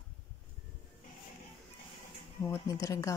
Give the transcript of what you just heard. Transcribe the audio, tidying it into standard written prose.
Вот, недорогая.